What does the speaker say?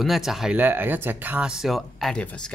咧就係咧一隻 Casio Edifice 嘅。